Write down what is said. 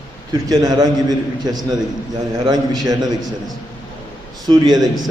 Türkiye'nin herhangi bir ülkesine de, yani herhangi bir şehrine de gitseniz, Suriye'de gitseniz.